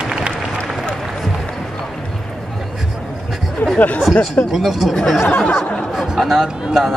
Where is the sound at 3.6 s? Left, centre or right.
Left.